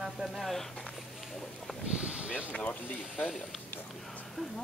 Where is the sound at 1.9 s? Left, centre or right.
Right.